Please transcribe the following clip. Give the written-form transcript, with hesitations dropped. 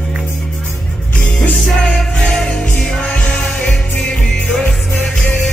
مش شايف غير انتي وأنا انتي مين واسمك.